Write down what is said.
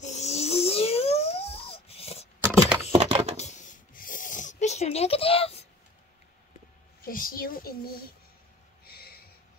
Mr. Negative? Just you and me.